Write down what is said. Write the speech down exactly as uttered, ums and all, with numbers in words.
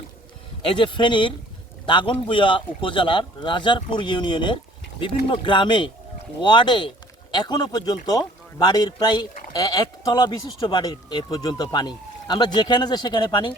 এই যে ফেনীর দাগনভূঞা উপজেলার রাজারপুর ইউনিয়নের বিভিন্ন গ্রামে, ওয়ার্ডে এখনো পর্যন্ত বাড়ির প্রায় এ- একতলা বিশিষ্ট বাড়ির এ পর্যন্ত পানি। আমরা যেখানে যে সেখানে পানি।